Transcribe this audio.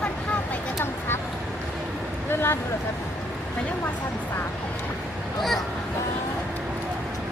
คนพาไปก็ต้องขับ เลื่อนลาดดูเหรอครับแต่ยังมาชั้น3